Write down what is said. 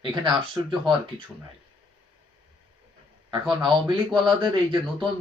এখানে আশ্চর্য হওয়ার কিছু নাই। এখন আওয়ামী লীগওয়ালাদের এই যে নতুন